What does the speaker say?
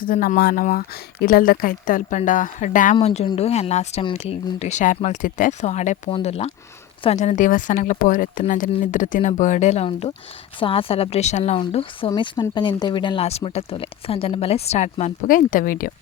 ನಮ್ಮ ನಮ್ಮ ಇಲ್ಲಲ್ದ ಕೈತಲ್ ಪಂಡ ಡ್ಯಾಮ್ ಒಂಜಿ ಉಂಡು. ಯಾನ್ last time share ಮಲ್ತಿತ್ತೆ. So ಆಡೆ ಪೋಂದುಲ್ಲ. So ಅಂಚನೆ ದೇವಸ್ಥಾನಗ್ಲ ಪೋರೆತ್ತಿನ ಅಂಚನೆ ನಿದ್ರತಿನ ಬರ್ಡೇಲ ಉಂಡು. ಸೊ ಆ ಸೆಲೆಬ್ರೇಷನ್ಲ ಉಂಡು. ಸೊ ಮಿಸ್ ಮನ್ಪಂದೆ ಇಂಥ ವೀಡಿಯೋ ಲಾಸ್ಟ್ ಮುಟ್ಟ ತೂಲೆ. ಸೊ ಅಂಚನೆ ಬಲೆ ಸ್ಟಾರ್ಟ್ ಮನ್ಪುಗ ಇಂಥ ವೀಡಿಯೋ.